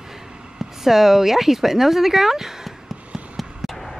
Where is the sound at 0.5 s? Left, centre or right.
Centre.